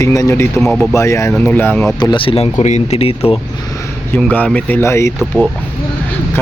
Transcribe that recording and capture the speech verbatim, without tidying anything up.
Tingnan nyo dito mga babayan, ano lang, at wala silang kuryente dito. Yung gamit nila ay ito po.